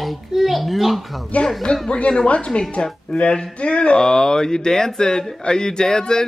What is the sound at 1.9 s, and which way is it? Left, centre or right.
Speech, left.